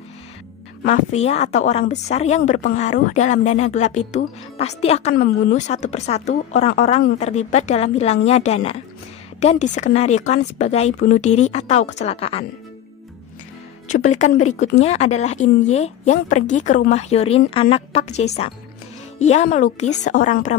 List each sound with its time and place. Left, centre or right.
0.8 s speech: left
14.5 s speech: left